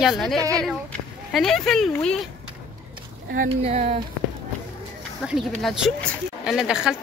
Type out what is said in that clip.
يلا نقفل، هنقفل و نروح نجيب اللانشون. أنا دخلت.